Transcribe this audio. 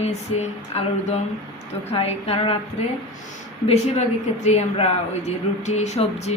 নিয়েছি আলুর দম তো খাই, কারণ রাত্রে বেশিরভাগই ক্ষেত্রেই আমরা ওই যে রুটি সবজি।